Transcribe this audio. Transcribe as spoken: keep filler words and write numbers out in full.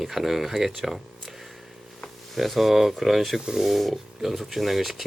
가능하겠죠. 그래서 그런 식으로 연속 진행을 시킨.